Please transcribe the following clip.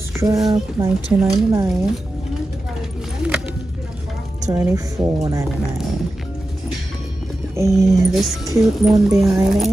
Strap $19.99, $24.99. And this cute one behind it.